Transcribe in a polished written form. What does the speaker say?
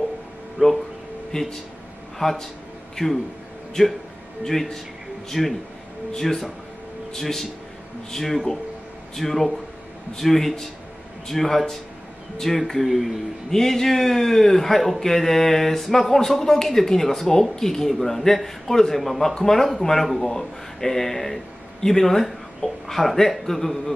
6、7、8、9、10、11、12、13、14、15、16、17、18、19、20。はい、OK です。まあ、この側頭筋という筋肉がすごい大きい筋肉なんで、これですね、くまなくくまなくこう、指のね、腹でググググ。